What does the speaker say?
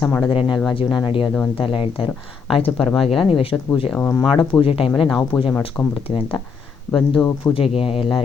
ಮಾಡಿದ್ರೇನೆ ಅಲ್ವಾ ಜೀವನ ನಡೆಯೋದು ಅಂತೆಲ್ಲ ಹೇಳ್ತಾಯಿದ್ರು. ಆಯಿತು, ಪರವಾಗಿಲ್ಲ, ನೀವು ಎಷ್ಟೊತ್ತು ಪೂಜೆ ಮಾಡೋ ಪೂಜೆ ಟೈಮಲ್ಲೇ ನಾವು ಪೂಜೆ ಮಾಡಿಸ್ಕೊಂಬಿಡ್ತೀವಿ ಅಂತ ಬಂದು ಪೂಜೆಗೆ ಎಲ್ಲ.